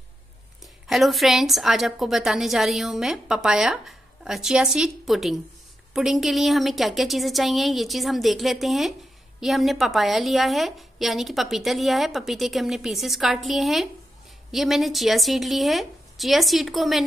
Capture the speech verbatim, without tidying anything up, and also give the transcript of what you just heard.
Hello friends, आज आपको बताने जा रही हूँ मैं papaya chia seed pudding. Pudding के लिए हमें क्या क्या चीज़ें चाहिए ये चीज़ हम देख लेते हैं। ये हमने पपाया लिया है, यानी कि पपीता लिया है। पपीते के हमने पीसेस काट लिए हैं। ये मैंने चिया सीड ली है। चिया सीड को मैंने